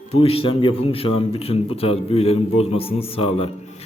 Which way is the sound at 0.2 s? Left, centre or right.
Left.